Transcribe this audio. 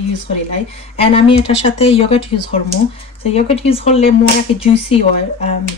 Use করিলাই। And আমি এটার সাথে ইয়োগার্ট ইউজ করমু। তো ইয়োগার্ট ইউজ করলে মোর একটা জুসি হয়।